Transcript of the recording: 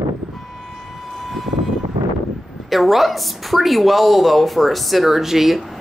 It runs pretty well though for a Synergy.